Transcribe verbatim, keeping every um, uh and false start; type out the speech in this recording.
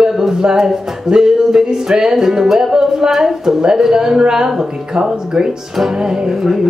Web of life, little bitty strand in the web of life, to let it unravel could cause great strife.